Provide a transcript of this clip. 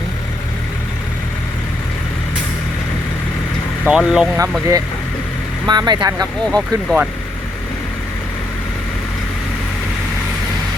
ตอนลงครับเมื่อกี้ มาไม่ทันครับ โอ้เขาขึ้นก่อน